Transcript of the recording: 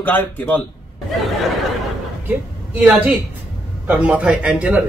গায়ক কে বল? কে? ইরাজিৎ, কারণ মাথায় অ্যান্টেনা।